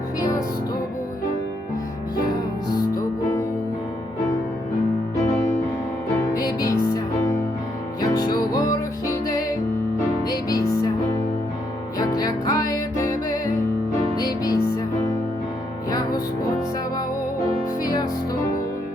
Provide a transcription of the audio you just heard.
Я з тобою, я з тобою. Не бійся, якщо ворог іде, не бійся, як лякає тебе, не бійся, я Господь Саваоф, я з тобою.